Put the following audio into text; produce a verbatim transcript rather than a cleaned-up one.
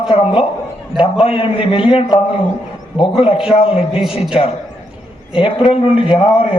సంవత్సరంలో డెబ్బై ఎనిమిది మిలియన్ టన్నులు బొగ్గు లక్ష్యాలను నిర్దేశించారు. ఏప్రిల్ నుండి జనవరి.